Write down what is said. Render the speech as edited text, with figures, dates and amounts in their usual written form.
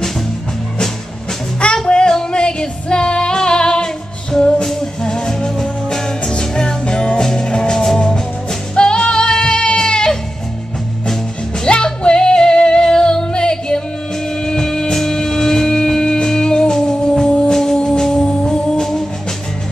I will make it fly so high. Touch ground no more. Oh, I will make it move.